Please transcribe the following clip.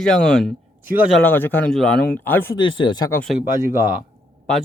시장은 지가 잘 나가 적하는 줄 알 수도 있어요. 착각 속에 빠지가.